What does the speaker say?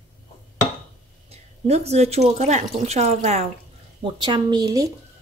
Nước dưa chua các bạn cũng cho vào 100 ml.